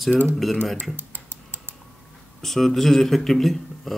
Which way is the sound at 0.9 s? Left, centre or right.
Right.